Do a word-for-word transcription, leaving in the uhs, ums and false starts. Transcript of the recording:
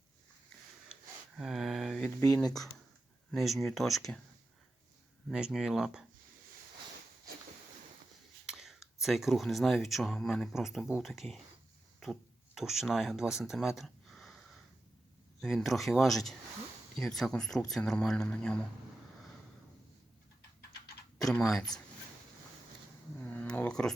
Відбійник нижньої точки, нижньої лапи. Цей круг не знаю від чого, в мене просто був такий. Тут товщина його два сантиметри. Він трохи важить, і оця конструкція нормально на ньому тримається. Ну, використовую.